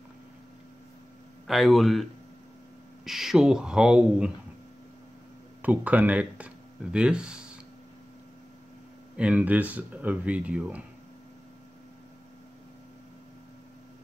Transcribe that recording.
I will show how to connect this in this video.